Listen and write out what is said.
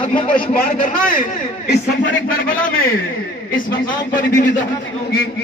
आंखों को अश्कबार करना है। इस सफर करबला में इस मकाम पर बीबी ज़हरा होंगी।